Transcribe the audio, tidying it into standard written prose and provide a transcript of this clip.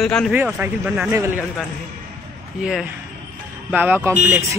दुकान भी और साइकिल बनाने वाले का दुकान भी। ये बाबा कॉम्प्लेक्स।